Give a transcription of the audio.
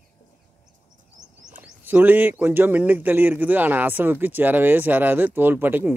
சுழி கொஞ்சம் மின்னுக்கு தள்ளி இருக்குது, ஆனால் அசவுக்கு சேரவே சேராது. தோல் பட்டைக்கும்.